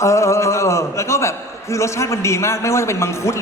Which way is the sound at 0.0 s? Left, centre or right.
Left.